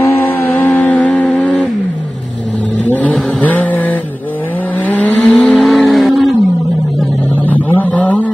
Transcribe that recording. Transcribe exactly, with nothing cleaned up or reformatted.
(no speech)